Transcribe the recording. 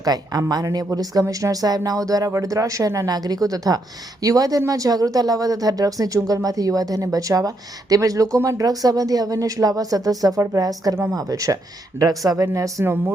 શકાય. આમ માનનીય પોલીસ કમિશનર સાહેબનાઓ દ્વારા વડોદરા શહેરના નાગરિકો તથા યુવાધનમાં જાગૃતતા લાવવા તથા ડ્રગ્સની ચુંગલમાંથી યુવાધનને બચાવવા તેમજ લોકોમાં ડ્રગ્સ સંબંધી અવેરનેસ લાવવા સતત સફળ પ્રયાસ કરવામાં આવેલ છે. ડ્રગ્સ અવેરનેસનો મૂળ.